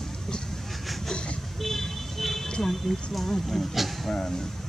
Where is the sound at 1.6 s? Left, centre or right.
Centre.